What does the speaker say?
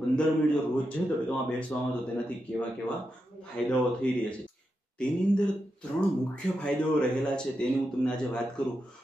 15 minute જો રોજ તડકામાં બેસવામાં તો તેનાથી કેવા કેવા ફાયદાઓ થઈ રહ્યા છે. તેની અંદર ત્રણ મુખ્ય ફાયદાઓ રહેલા છે, તેની હું તમને આજે વાત કરું.